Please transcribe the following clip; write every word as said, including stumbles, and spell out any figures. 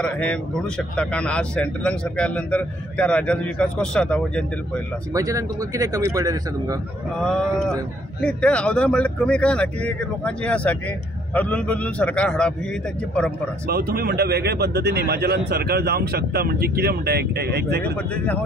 हें घडूं शकता, कारण आज सेंट्रलान सरकार आयल्या नंतर त्या राज्याचो विकास कसो जाता हो जनतेन पळयल्लो आसा. हिमाचलान तुमकां कितें कमी पडलें दिसता तुमकां? न्ही, तें हांव म्हणल्यार कमी काय ना की लोकांची हें आसा की अदलून बदलून सरकार हाडप ही तांची परंपरा आसा. भाऊ, तुमी म्हणटा वेगळे पद्दतीन हिमाचलान सरकार जावंक शकता, म्हणजे कितें म्हणटा एक्झॅक्टली? वेगळे पद्दतीन हांव.